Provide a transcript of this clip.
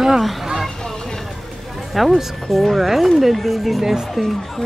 That was cool, right? That they did this thing.